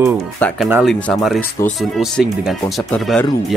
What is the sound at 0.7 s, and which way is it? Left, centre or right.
Speech, centre.